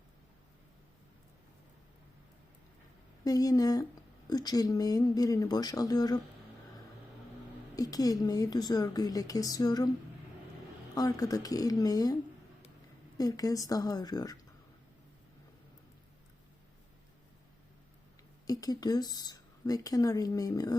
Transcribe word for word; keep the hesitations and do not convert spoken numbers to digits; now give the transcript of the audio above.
Ve yine üç ilmeğin birini boş alıyorum. iki ilmeği düz örgüyle kesiyorum. Arkadaki ilmeği bir kez daha örüyorum. iki düz ve kenar ilmeğimi